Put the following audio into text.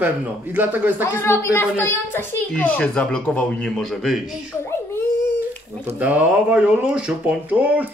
Pewno. I dlatego jest taki smutny, On robi na bo nie... stojąco siku. I się zablokował i nie może wyjść. I kolejny. No to dawaj, Olusiu, ponczusiu.